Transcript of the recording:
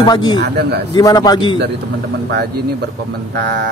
Pak Haji? Ada nggak sih Gimana, Pak Haji? Dari teman-teman Pak Haji ini berkomentar?